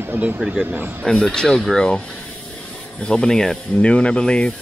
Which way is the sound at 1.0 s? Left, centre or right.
Centre.